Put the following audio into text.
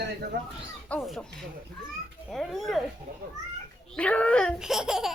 Oh.